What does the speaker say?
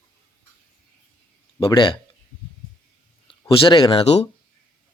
बबड्या, हुशार आहे का ना तू?